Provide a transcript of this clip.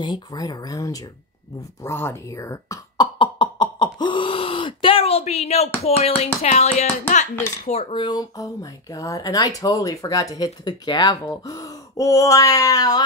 Snake right around your rod here. There will be no coiling, Talia. Not in this courtroom. Oh my God. And I totally forgot to hit the gavel. Wow.